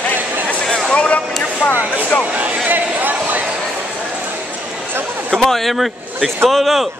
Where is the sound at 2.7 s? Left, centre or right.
Right.